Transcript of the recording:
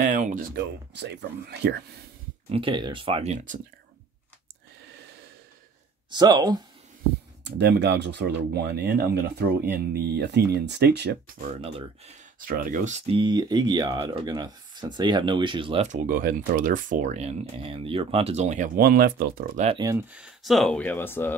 And we'll just go, say, from here. Okay, there's 5 units in there. So, the Demagogues will throw their 1 in. I'm going to throw in the Athenian state ship for another Strategos. The Agiad are going to, since they have no issues left, we'll go ahead and throw their 4 in. And the Eurypontids only have 1 left. They'll throw that in. So we have us a